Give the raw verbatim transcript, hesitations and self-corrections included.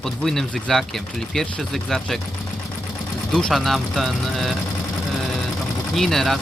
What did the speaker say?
Podwójnym zygzakiem, czyli pierwszy zygzaczek zdusza nam ten, e, e, tą włókninę.